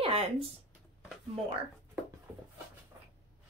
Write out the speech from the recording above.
And more.